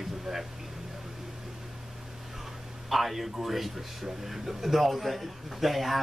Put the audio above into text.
Razorback being never be I agree. Just for shredding. No, they have.